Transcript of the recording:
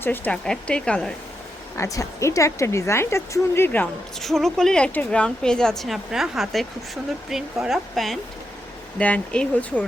টাকা, একটাই কালার। আচ্ছা, এটা একটা ডিজাইন, এটা চুনরি গ্রাউন্ড, 16 কলির একটা গ্রাউন্ড পেয়ে যাচ্ছেন আপনারা। হাতায় খুব সুন্দর প্রিন্ট করা প্যান্ট, দেন এই হচ্ছে।